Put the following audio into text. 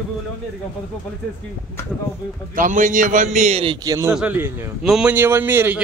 Было ли в Америке, он подошел полицейский и сказал бы... Да мы не в Америке, ну. К сожалению. Ну мы не в Америке.